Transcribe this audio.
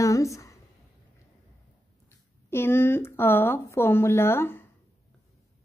In a formula.